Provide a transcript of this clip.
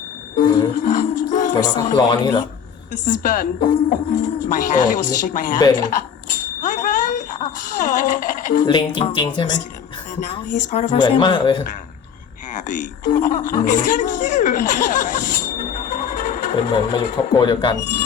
เหมือนมารอนี่เหรอ This is Ben. My hand. He wants to shake my hand. เบน Hi, Ben. ลิงจริง ๆ ใช่ไหม And now he's part of our เหมือนมาก family. เลย Happy. He's kind of cute. เป็นเหมือนมาอยู่ครอบครัวเดียวกัน